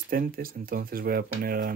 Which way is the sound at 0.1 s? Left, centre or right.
Right.